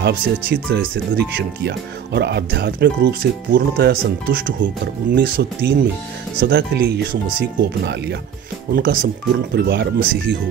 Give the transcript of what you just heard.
से अच्छी तरह से निरीक्षण किया और आध्यात्मिक रूप से पूर्णतया संतुष्ट होकर 1903 में सदा के लिए यीशु मसीह को अपना लिया। उनका संपूर्ण परिवार मसीही हो।